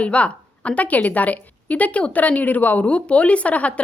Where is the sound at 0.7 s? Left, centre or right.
Left.